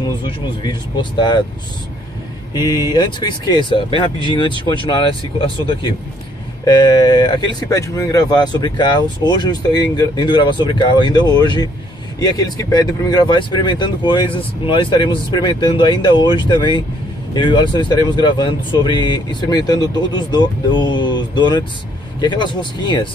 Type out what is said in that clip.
Nos últimos vídeos postados. E antes que eu esqueça, bem rapidinho, antes de continuar esse assunto aqui, aqueles que pedem para mim gravar sobre carros, hoje eu estou indo gravar sobre carro ainda hoje. E aqueles que pedem para mim gravar experimentando coisas, nós estaremos experimentando ainda hoje também. Eu e o Alisson estaremos gravando sobre experimentando todos os donuts, que é aquelas rosquinhas.